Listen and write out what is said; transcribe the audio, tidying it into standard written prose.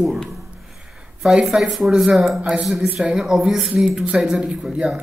5, 5, 4 is a isosceles triangle. Obviously, two sides are equal. Yeah.